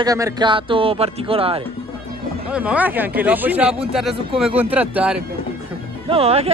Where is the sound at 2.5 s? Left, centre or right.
Centre.